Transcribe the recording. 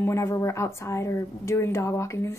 Whenever we're outside or doing dog walking and